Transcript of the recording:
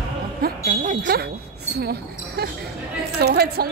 橄榄球？什么？怎么会冲？